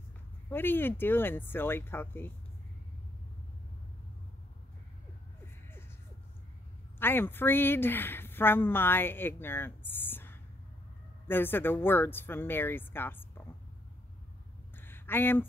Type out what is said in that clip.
What are you doing, silly puppy? I am freed from my ignorance. Those are the words from Mary's Gospel. I am